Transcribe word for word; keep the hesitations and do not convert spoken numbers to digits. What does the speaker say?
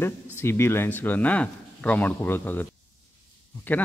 C B ಲೈನ್ಸ್ಗಳನ್ನು draw ಮಾಡ್ಕೋಬೇಕಾಗುತ್ತೆ, ಓಕೆನಾ?